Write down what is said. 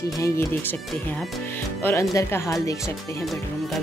हैं, ये देख सकते हैं आप। और अंदर का हाल देख सकते हैं बेडरूम का।